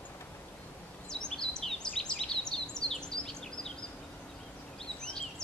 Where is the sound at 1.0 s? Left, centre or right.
Centre.